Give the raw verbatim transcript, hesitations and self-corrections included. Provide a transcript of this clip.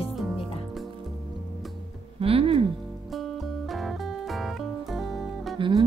있습니다. 음. 음.